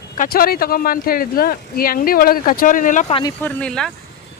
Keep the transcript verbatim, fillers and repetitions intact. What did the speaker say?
ಕಚೋರಿ ತಗೊಂಬ ಅಂತ ಹೇಳಿದ್ಲು. ಈ ಅಂಗಡಿ ಒಳಗೆ ಕಚೋರಿನಿಲ್ಲ, ಪಾನಿಪುರಿನಿಲ್ಲ.